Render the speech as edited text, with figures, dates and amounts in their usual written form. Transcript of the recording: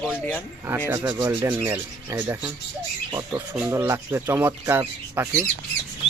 Gouldian. আর আছে golden mail. এই দেখেন কত সুন্দর লাগছে, চমৎকার পাখি।